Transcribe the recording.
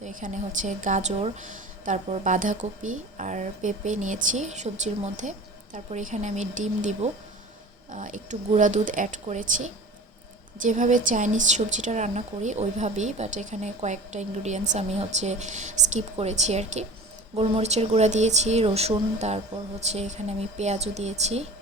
তো এখানে হচ্ছে গাজর, তারপর বাঁধাকপি আর পেঁপে নিয়েছি সবজির মধ্যে। তারপর এখানে আমি ডিম দিব, একটু গুঁড়া দুধ অ্যাড করেছি। যেভাবে চাইনিজ সবজিটা রান্না করি ওইভাবেই, বাট এখানে কয়েকটা ইনগ্রিডিয়েন্টস আমি হচ্ছে স্কিপ করেছি আর কি। গোলমরিচের গুঁড়া দিয়েছি, রসুন, তারপর হচ্ছে এখানে আমি পেঁয়াজও দিয়েছি।